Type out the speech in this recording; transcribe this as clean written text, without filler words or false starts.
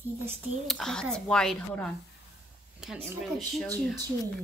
See the stain? It's like it's white. Hold on. I can't even really show you.